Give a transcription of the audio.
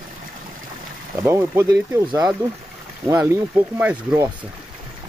Tá bom? Eu poderia ter usado uma linha um pouco mais grossa.